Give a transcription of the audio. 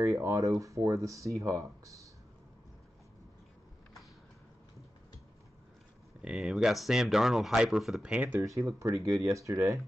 Auto for the Seahawks. And we got Sam Darnold hyper for the Panthers. He looked pretty good yesterday.